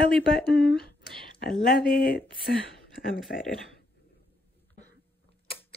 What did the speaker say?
Belly button. I love it. I'm excited.